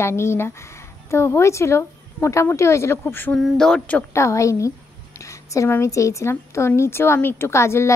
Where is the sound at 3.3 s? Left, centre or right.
Centre.